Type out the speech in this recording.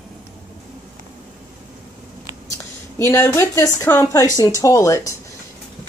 You know, with this composting toilet,